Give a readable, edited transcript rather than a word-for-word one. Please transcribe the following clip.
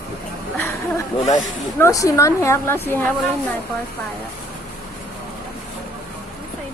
No nice. No, she not have แล้ว she have only 9.5 อะ.